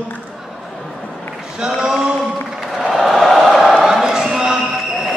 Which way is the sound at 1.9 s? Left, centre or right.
Centre.